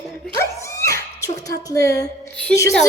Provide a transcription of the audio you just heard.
Ay, çok tatlı. Şu Şu da.